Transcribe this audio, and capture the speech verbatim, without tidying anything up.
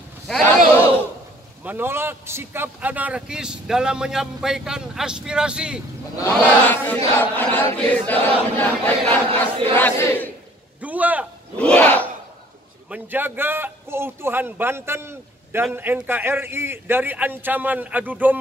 Satu. Menolak sikap anarkis dalam menyampaikan aspirasi. Menolak sikap anarkis dalam menyampaikan aspirasi. Dua. Dua. Menjaga keutuhan Banten dan N K R I dari ancaman adu domba.